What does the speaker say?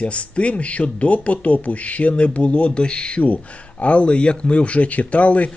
З тим, що до потопу ще не було дощу, але, як ми вже читали,